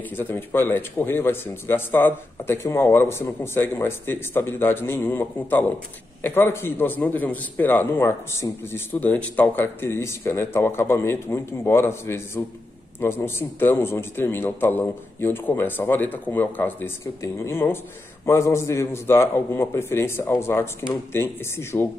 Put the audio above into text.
Aqui exatamente para o ailete correr, vai sendo desgastado, até que uma hora você não consegue mais ter estabilidade nenhuma com o talão. É claro que nós não devemos esperar num arco simples de estudante tal característica, né, tal acabamento, muito embora às vezes nós não sintamos onde termina o talão e onde começa a vareta, como é o caso desse que eu tenho em mãos, mas nós devemos dar alguma preferência aos arcos que não têm esse jogo.